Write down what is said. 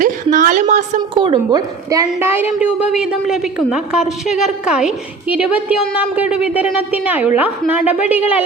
4 മാസം കൂടുമ്പോൾ 2000 രൂപ വീതം ലഭിക്കുന്ന കർഷകർക്കായി 21-ാം ഗഡു വിതരണത്തിനായുള്ള നടപടികളെല്ലാം.